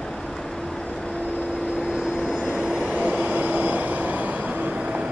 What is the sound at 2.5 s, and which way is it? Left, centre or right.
Train, centre.